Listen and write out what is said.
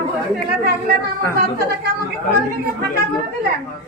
হোস্টেলে থাকলেন, আমার বাচ্চাটাকে আমাকে কোল থেকে ফাঁকা করে দিলেন।